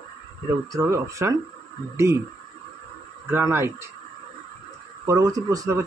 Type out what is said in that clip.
এটা উত্তর হবে option D, granite. পরবর্তী প্রশ্ন দেখো।